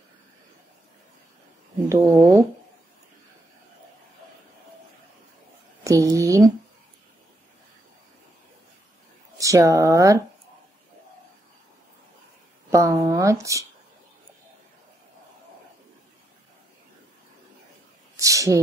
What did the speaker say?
2 3 4 5 6।